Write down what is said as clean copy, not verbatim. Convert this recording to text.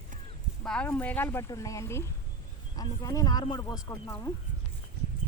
బాగా మేఘాలు పట్టి ఉన్నాయండి, అందుకని నారుమడి పోసుకుంటున్నాము.